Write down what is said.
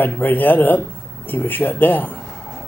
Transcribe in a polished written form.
Tried to bring that up, he was shut down.